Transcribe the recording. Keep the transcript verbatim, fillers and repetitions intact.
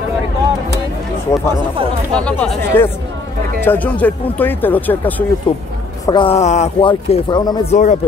Se vuoi fare una foto. Scherzo. Ci aggiunge il punto it e lo cerca su YouTube. Fra qualche, fra una mezz'ora.